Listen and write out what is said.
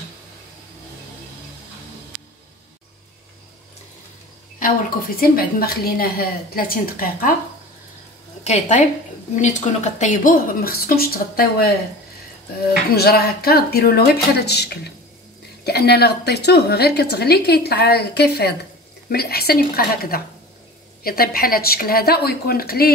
ها هو ال confiture بعد ما خليناه 30 دقيقة كيطيب. ملي تكونوا كطيبوه ما خصكمش تغطيو الطنجره هكا، ديروا له غير بحال هذا الشكل، لأن الا غطيتوه غير كتغلي كيطلع كيفيض. من الأحسن يبقى هكذا يطيب بحال هذا الشكل هذا ويكون قليل.